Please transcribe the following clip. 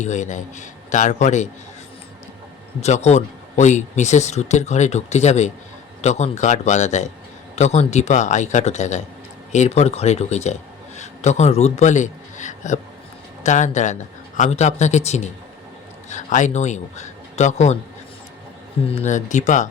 হয়ে নেয়। তারপরে যখন ওই মিসেস রুথের ঘরে ঢুকতে যাবে, তখন গার্ড বাধা দেয়। তখন দীপা আই কার্ডও দেখায়। এরপর ঘরে ঢুকে যায়। তখন রুথ বলে, দাঁড়ান দাঁড়ান, আমি তো আপনাকে চিনি, I know you. তখন দীপা।